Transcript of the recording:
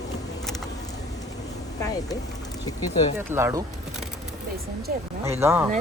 काय आहे ते? चिक्कीच आहे लाडू. बेसनचे आहेत ना? पहिला. नाही.